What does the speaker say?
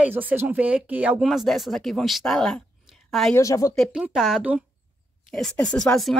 Vocês vão ver que algumas dessas aqui vão estar lá. Aí eu já vou ter pintado esses vasinhos.